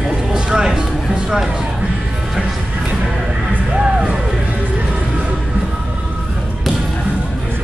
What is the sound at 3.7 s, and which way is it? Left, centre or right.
Music, centre.